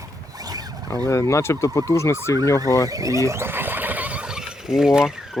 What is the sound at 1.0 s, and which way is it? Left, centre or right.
Speech, left.